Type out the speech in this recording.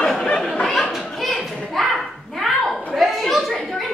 Hey, kids, back now! Hey. Children, they're in.